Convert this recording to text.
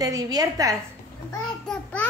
Te diviertas.